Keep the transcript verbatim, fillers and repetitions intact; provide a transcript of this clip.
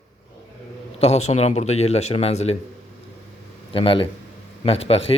Daha sonra burada yerləşir mənzilin deməli mətbəxi.